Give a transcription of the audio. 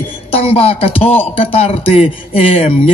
Tang ba ka thoh ka tar te em.